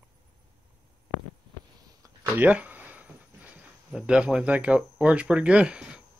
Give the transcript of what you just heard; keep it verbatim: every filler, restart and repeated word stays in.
But yeah, I definitely think it works pretty good.